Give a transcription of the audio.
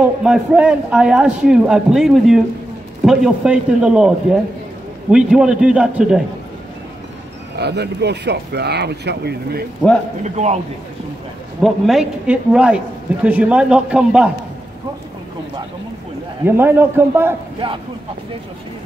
My friend, I ask you, I plead with you, put your faith in the Lord, yeah? Do you want to do that today? Let me go shop, but I'll have a chat with you in a minute. Well, Let me go out it or something. But make it right, because you might not come back. Of course I'm going to come back. I'm not going there. You might not come back. Yeah, I come back today, so I see you.